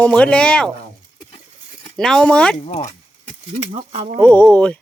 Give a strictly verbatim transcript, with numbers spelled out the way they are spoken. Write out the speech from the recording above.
หมดแล้ว เน่าหมด โอ้ย.